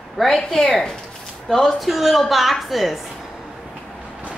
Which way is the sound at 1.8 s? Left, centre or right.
Centre.